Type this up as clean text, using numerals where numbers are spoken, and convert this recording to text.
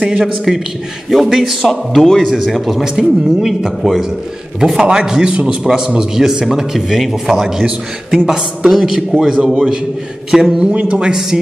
Sem JavaScript. E eu dei só dois exemplos, mas tem muita coisa. Eu vou falar disso nos próximos dias, semana que vem vou falar disso. Tem bastante coisa hoje que é muito mais simples.